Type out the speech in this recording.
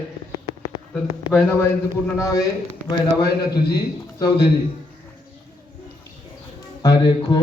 तर बहिणाबाईंचं पूर्ण नाव आहे बहिणाबाई नथुजी चौधरी. अरे.